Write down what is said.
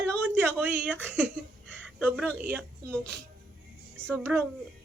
Alam ko hindi ako iiyak. Sobrang iyak mo. Sobrang.